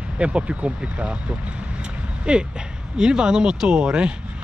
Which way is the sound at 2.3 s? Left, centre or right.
Right.